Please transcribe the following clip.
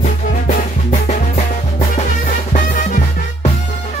(no speech)